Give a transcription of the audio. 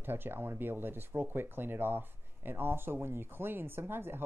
Touch it, I want to be able to just real quick clean it off. And also when you clean, sometimes it helps.